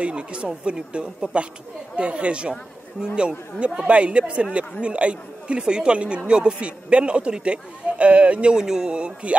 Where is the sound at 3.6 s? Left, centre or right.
Right.